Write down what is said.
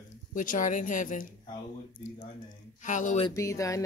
Which art in heaven, Hallowed be thy name. Hallowed be thy name.